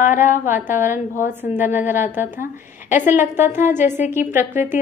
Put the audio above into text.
सारा वातावरण बहुत सुंदर नजर आता था। ऐसे लगता था जैसे कि प्रकृति।